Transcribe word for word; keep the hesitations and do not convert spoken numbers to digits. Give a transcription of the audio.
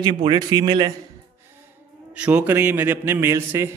Imported female है, show करें ये मेरे अपने मेल से।